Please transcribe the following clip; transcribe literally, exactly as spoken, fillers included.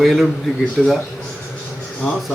Availability കിട്ടുക. ആ.